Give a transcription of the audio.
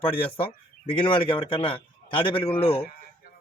ఏర్పాటు చేస్తాం. మిగిలిన వాళ్ళకి ఎవరికన్నా తాడేపల్లిగూడెంలో.